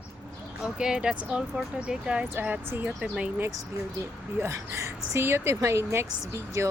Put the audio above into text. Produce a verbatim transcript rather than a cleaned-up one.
Okay, that's all for today, guys. At see you to my next video. See you to my next video.